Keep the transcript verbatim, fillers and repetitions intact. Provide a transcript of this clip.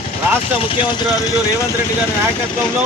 రాష్ట్ర ముఖ్యమంత్రి వర్యులు రేవంత్ రెడ్డి గారి నాయకత్వంలో.